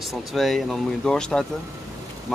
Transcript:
Stand 2 en dan moet je hem doorstarten.